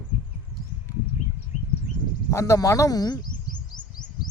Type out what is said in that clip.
அந்த மனம்.